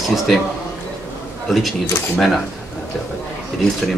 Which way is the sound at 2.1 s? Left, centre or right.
Centre.